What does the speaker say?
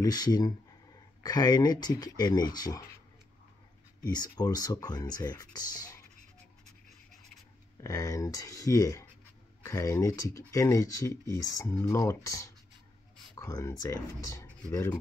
Collision, kinetic energy is also conserved. And here, kinetic energy is not conserved. Very